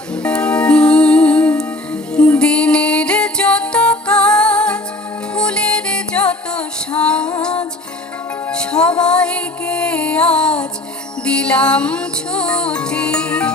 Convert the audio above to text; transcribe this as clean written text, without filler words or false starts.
দিনের যত কাজ, ফুলের যত সাজ, সবাইকে আজ দিলাম ছুটি।